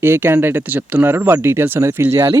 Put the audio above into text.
ఏ candidate అయితే చెప్తున్నారో వాటి డీటెయిల్స్ అనేది ఫిల్ చేయాలి.